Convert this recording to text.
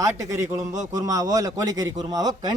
ஆட்டுக்கறி குழம்போ குருமாவோ இல்லை கோழிக்கறி குருமாவோ.